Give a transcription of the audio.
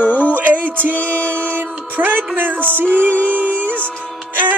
18 pregnancies.